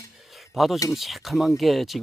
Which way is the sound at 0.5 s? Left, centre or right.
Centre.